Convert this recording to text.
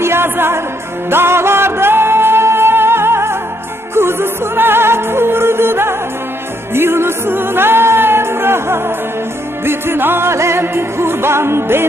Yazar dağlarda, kuzusuna kurduna, Yunus'una Emrah'a, bütün alem kurban benim.